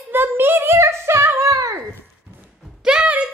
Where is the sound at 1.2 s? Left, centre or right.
Right.